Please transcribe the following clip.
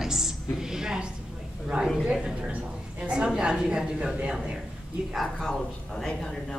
Drastically. Right. And sometimes you have to go down there. I called an 800 number.